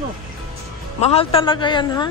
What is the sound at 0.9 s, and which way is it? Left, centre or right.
A woman's voice, centre.